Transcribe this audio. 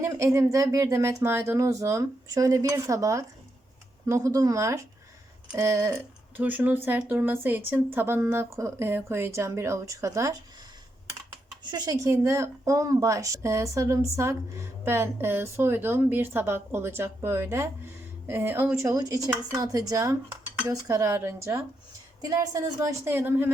Benim elimde bir demet maydanozum, şöyle bir tabak nohudum var. Turşunun sert durması için tabanına koyacağım bir avuç kadar. Şu şekilde 10 baş sarımsak ben soydum. Bir tabak olacak böyle. Avuç avuç içerisine atacağım göz kararınca. Dilerseniz başlayalım. Hemen.